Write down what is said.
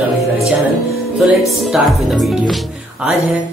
Channel. So let's start with the video. आज है।